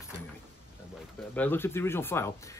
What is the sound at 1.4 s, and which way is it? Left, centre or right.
Speech, centre.